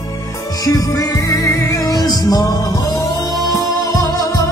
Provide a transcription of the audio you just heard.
She fills my heart.